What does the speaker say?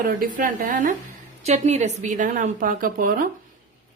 ஒரு டிஃப்ரெண்ட்டான சட்னி ரெசிபி தான் நாம் பார்க்க போகிறோம்.